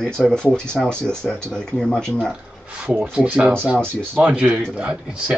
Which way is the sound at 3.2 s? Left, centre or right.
Right.